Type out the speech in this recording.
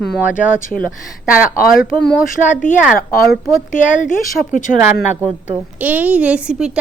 মজাও ছিল। তারা অল্প মশলা দিয়ে আর অল্প তেল দিয়ে সব কিছু রান্না করতো। এই রেসিপিটা।